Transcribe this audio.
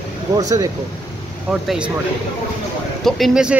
गौर से देखो, और 23 मॉडल। तो इनमें से।